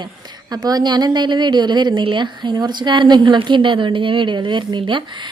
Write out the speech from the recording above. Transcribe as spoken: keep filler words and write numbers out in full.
അപ്പോൾ ഞാൻ എന്തായാലും വീഡിയോയിൽ വരുന്നില്ല. അതിന് കുറച്ച് കാരണങ്ങളൊക്കെ ഉണ്ട്, അതുകൊണ്ട് ഞാൻ വീഡിയോയിൽ വരുന്നില്ല.